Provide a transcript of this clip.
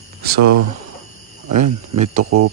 So, ayun, may tuko.